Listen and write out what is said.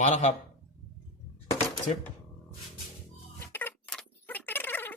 นะครับ ชึบ